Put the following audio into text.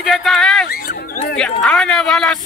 देता है कि आने वाला।